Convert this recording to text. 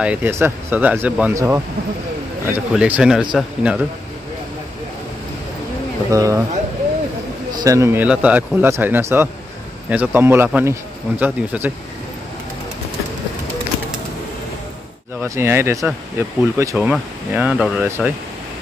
आएको थिएछ, सदा अहिले चाहिँ बन्द छ हो, अहिले चाहिँ खुलेको छैन रहेछ यिनीहरू। सानो मेला त खुल्ला छैन रहेछ। यहाँ चाहिँ तम्बोला पनि हुन्छ दिउँसो चाहिँ। जग्गा चाहिँ यहीँ रहेछ, यो पुलकै छेउमा यहाँ डर रहेछ है।